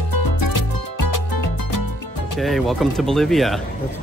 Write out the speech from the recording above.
Okay, welcome to Bolivia.